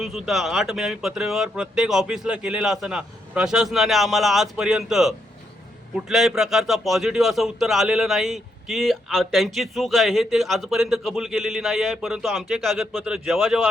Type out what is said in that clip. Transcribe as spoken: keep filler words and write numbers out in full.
सुद्धा आठ महिने आम्ही पत्रव्यवहार प्रत्येक ऑफिसला केलेला असताना प्रशासनाने आम्हाला आजपर्यंत कुठल्याही प्रकारचा पॉझिटिव्ह असं उत्तर आलेलं नाही की आ, त्यांची चूक आहे हे ते आजपर्यंत कबूल केलेली नाही आहे. परंतु आमचे कागदपत्र जेव्हा जेव्हा.